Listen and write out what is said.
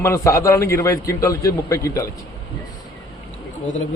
మనం సాధారణంగా 25 క్వింటాలు ఇచ్చి 30 క్వింటాలు ఇచ్చి.